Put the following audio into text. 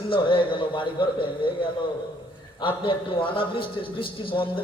হয়ে গেল, বাড়ি ঘর ভেঙে গেল, আপনি একটু অনাবৃষ্টি বৃষ্টি বন্ধ।